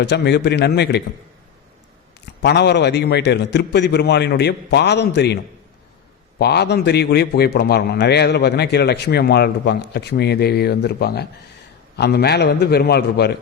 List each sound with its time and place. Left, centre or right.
0.0 s a man's voice: left
2.4 s a man's voice: left
6.4 s a man's voice: left